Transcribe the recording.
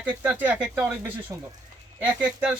এক একটার চেয়ে এক একটা অনেক বেশি সুন্দর, এক একটার।